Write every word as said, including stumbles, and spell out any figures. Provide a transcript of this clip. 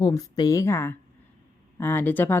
โฮมสเตย์ค่ะ อ่าเดี๋ยวจะพา